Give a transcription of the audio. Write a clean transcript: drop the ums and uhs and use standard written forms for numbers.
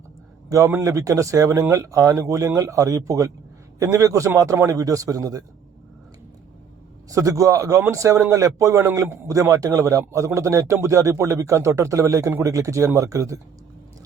Government ലഭിക്കേണ്ട സേവനങ്ങൾ, ആനുകൂല്യങ്ങൾ, അറിയിപ്പുകൾ എന്നിവയെക്കുറിച്ച് മാത്രമാണ് വീഡിയോസ് വരുന്നത്. ശ്രദ്ധിക്കുക, ഗവൺമെന്റ് സേവനങ്ങൾ എപ്പോൾ വേണമെങ്കിലും പുതിയ മാറ്റങ്ങൾ വരാം. അതുകൊണ്ട് തന്നെ ഏറ്റവും പുതിയ അറിയിപ്പുകൾ ലഭിക്കാൻ തൊട്ടടുത്തുള്ള ബെല്ലൈക്കൻ കൂടി ക്ലിക്ക് ചെയ്യാൻ മറക്കരുത്.